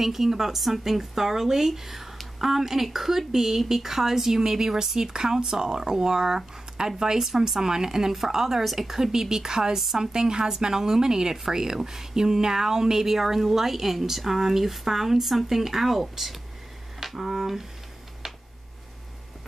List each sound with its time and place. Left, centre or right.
0.0 s speech: centre
17.0 s finger snapping: centre
18.2 s a sound: centre